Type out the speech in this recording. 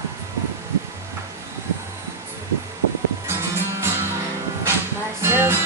Myself.